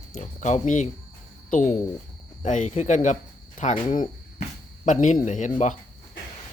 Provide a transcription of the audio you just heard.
เขามี ตู้ไอ้คือกันกับถัง ปลานิลน่ะเห็นบ่?